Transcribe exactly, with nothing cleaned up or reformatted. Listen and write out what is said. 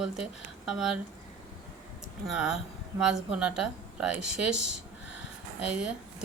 বলতে আমার মাছ ভুনাটা প্রায় শেষ। এই যে।